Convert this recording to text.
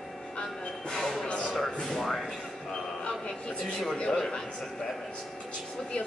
On the actual level. Start flying. That's Okay, keep it there. It'll be usually what he does. fine. He says Batman. With the.